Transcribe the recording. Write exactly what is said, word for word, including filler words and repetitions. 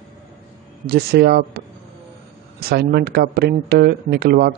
जिससे आप असाइनमेंट का प्रिंट निकलवा।